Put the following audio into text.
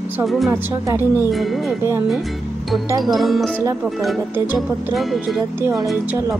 ସବୁ ମାଛ କାଢ଼ି ନେଇଗଲୁ। ଏବେ ଆମେ ଗୋଟା ଗରମ ମସଲା ପକାଇବା। ତେଜପତ୍ର, ଗୁଜୁରାତି, ଅଳେଇଚ।